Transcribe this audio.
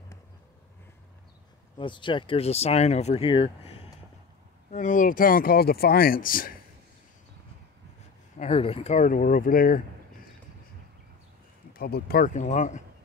Let's check. There's a sign over here. We're in a little town called Defiance. I heard a car door over there. Public parking lot.